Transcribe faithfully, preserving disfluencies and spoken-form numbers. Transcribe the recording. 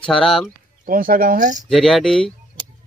छाराम। कौन सा गांव है? जरियाडी।